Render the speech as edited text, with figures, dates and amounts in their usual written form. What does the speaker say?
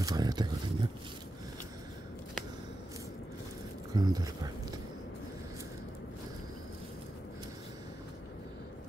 봐야 되거든요. 그런 데를 봐야 돼.